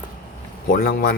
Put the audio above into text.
ผลรางวัล